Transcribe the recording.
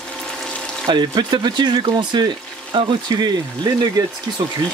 Allez, petit à petit, je vais commencer à retirer les nuggets qui sont cuits.